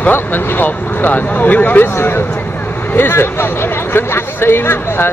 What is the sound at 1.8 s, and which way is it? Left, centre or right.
Speech, left.